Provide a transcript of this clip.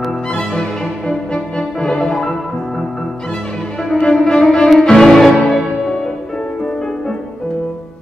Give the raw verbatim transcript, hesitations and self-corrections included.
(no speech)